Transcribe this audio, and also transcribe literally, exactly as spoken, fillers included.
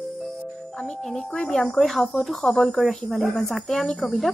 আমি এনেকৈ ব্যায়াম কৰি হাওঁফাওঁটো সবল কৰি ৰাখিব লাগিব, যাতে আমি ক'ভিডক।